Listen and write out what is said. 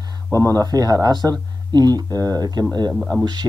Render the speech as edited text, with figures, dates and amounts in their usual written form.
و منافع هر عصر ای که امو.